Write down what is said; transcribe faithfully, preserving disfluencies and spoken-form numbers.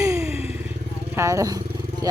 ขายแล้ว.